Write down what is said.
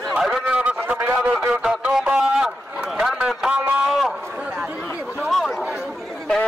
Aí veñen os nosos convidados de Ultratumba, Carmen Polo.